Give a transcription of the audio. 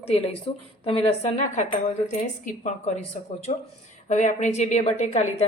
તે લઈશું. તમે લસણ ના ખાતા હોય તો તેને સ્કીપ પણ કરી શકો છો. હવે આપણે જે બે બટેકા લીધા.